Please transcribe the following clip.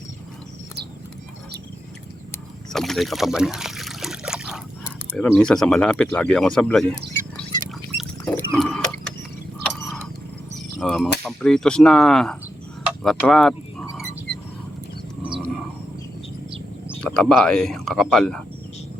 Sablay ka pa ba niya? Pero minsan sa malapit, lagi akong sablay eh. Oh, mga pampritos na. Rat-rat. Tataba eh, ang kakapal.